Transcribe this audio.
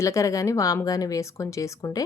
జీలకర్ర కానీ వాము కానీ వేసుకొని చేసుకుంటే.